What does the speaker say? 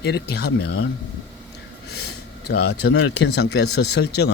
이렇게 하면, 자, 전원을 켠 상태에서 설정을.